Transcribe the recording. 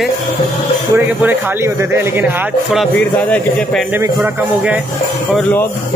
पूरे के पूरे खाली होते थे, लेकिन आज थोड़ा भीड़ ज़्यादा है क्योंकि पेंडेमिक थोड़ा कम हो गया है और लोग।